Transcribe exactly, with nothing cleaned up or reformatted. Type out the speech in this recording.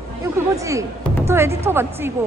이거 그거지? 더 에디터 맞지 이거?